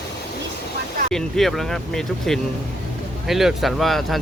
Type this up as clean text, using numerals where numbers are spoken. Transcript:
กินเพียบแล้วครับ มีทุกถิ่น ให้เลือกสรรว่าท่าน